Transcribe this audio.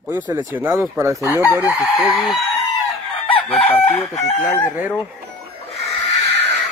Pollos seleccionados para el señor Dorio Sustegui del partido Tetitlán Guerrero.